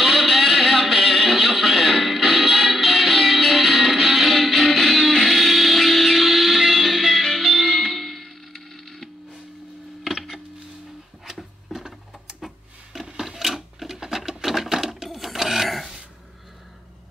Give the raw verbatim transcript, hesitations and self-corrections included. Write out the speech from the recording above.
Daddy have been your friend.